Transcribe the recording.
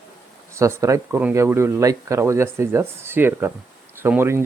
Subscribe करून घ्या, video like करा व जास्तीत जास्त शेअर करा. समोर.